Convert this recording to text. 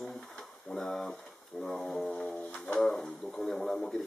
Voilà, donc on a manqué.